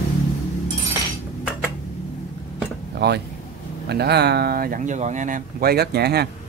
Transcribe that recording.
Rồi mình đã dặn vô rồi nha anh em, quay rất nhẹ ha.